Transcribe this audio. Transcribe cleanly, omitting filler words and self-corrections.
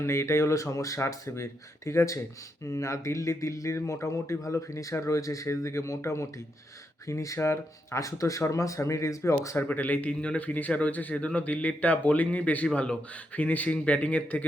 নেই, এটাই হলো সমস্যা আরসিবির, ঠিক আছে। আর দিল্লির মোটামুটি ভালো ফিনিশার রয়েছে শেষ দিকে, মোটামুটি ফিনিশার আশুতোষ শর্মা, সামির রিজভি, অক্ষর প্যাটেল, এই তিনজনে ফিনিশার রয়েছে। সেই জন্য দিল্লিরটা বোলিংই বেশি ভালো ফিনিশিং ব্যাটিংয়ের থেকে।